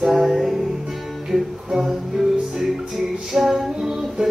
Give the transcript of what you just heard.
ใจ กับความรู้สึกที่ฉัน